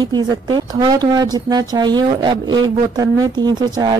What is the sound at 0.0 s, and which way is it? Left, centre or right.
Speech, centre.